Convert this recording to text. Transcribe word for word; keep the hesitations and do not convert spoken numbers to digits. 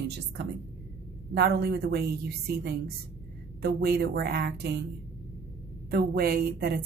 Is coming. Not only with the way you see things, the way that we're acting, the way that it's